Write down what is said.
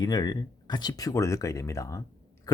을 같이 피고로 엮어야 됩니다.